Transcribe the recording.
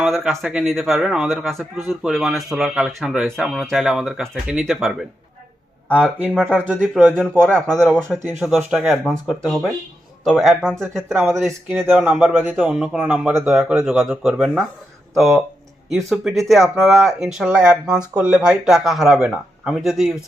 আমাদের কাছ থেকে নিতে পারবেন। আমাদের কাছে প্রচুর পরিমাণে সোলার কালেকশন রয়েছে, আপনারা চাইলে আমাদের কাছ থেকে নিতে পারবেন। আর ইনভার্টার যদি প্রয়োজন পড়ে আপনাদের অবশ্যই 310 টাকা অ্যাডভান্স করতে হবে। তবে অ্যাডভান্সের ক্ষেত্রে আমাদের স্ক্রিনে দেওয়া নাম্বার ব্যতীত অন্য কোনো নাম্বারে দয়া করে যোগাযোগ করবেন না। তো ইউসুফ পিডিতে আপনারা ইনশাল্লাহ অ্যাডভান্স করলে ভাই টাকা হারাবে না। আমি যদি